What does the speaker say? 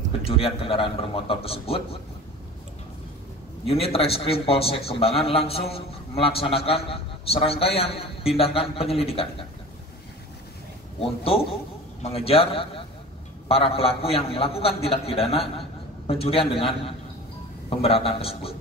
Pencurian kendaraan bermotor tersebut, unit Reskrim Polsek Kembangan langsung melaksanakan serangkaian tindakan penyelidikan untuk mengejar para pelaku yang melakukan tindak pidana pencurian dengan pemberatan tersebut.